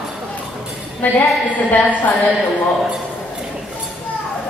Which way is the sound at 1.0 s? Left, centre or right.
Left.